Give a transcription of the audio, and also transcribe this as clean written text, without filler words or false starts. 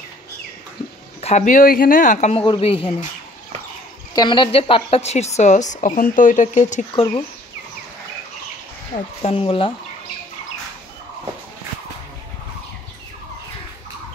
খাবিও ওইখানে, আকামও করবি এইখানে। ক্যামেরার যে তারটা ছিঁড়ছস, এখন তো ওইটাকে ঠিক করবো। গোলা।